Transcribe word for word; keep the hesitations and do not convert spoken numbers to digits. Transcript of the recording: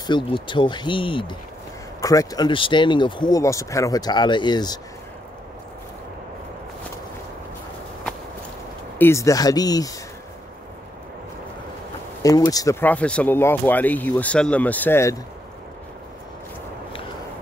Filled with Tawheed, correct understanding of who Allah subhanahu wa ta'ala is, is the hadith in which the Prophet sallallahu alaihi wasallam said,